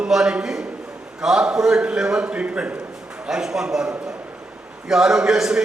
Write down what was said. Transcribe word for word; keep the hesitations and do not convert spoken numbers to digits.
కుటుంబానికి corporate level treatment Ayushman Bharat. ఇక ఆరోగ్యశ్రీ.